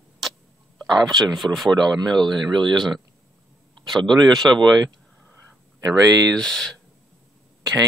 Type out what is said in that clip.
option for the $4 meal, and it really isn't. So go to your Subway and raise Cain.